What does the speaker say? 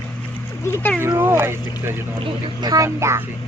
এদিকে তো রোদ। দেখতে পাচ্ছি তোমার বৌদি ঠান্ডা।